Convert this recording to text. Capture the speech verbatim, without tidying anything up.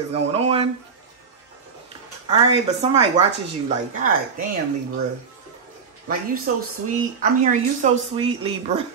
Is going on. All right, but somebody watches you like, God damn, Libra. Like, you so sweet. I'm hearing you so sweet, Libra.